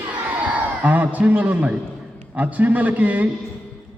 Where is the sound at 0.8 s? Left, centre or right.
Right.